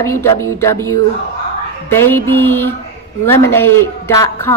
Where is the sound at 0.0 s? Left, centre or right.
Centre.